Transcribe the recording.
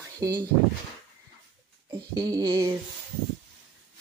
He is.